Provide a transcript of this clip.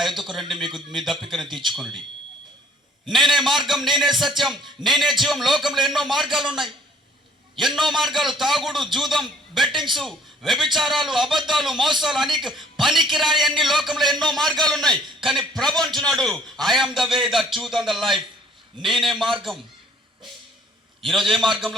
యొద్దకు రండి, మీకు మీ దప్పికను తీర్చుకొనుడి. నేనే మార్గం, నేనే సత్యం, నేనే జీవం. లోకంలో ఎన్నో మార్గాలు ఉన్నాయి, ఎన్నో మార్గాలు. తాగుడు, జూదం, బెట్టింగ్స్, వ్యభిచారాలు, అబద్ధాలు, మోసాలు, అనేక పనికిరాని అన్ని లోకంలో ఎన్నో మార్గాలు ఉన్నాయి. కానీ ప్రభు అంటున్నాడు, "I am the way, the truth and the life." నేనే మార్గం. ఈరోజు ఏ మార్గంలో?